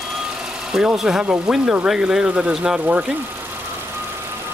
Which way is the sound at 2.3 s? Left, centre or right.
Right.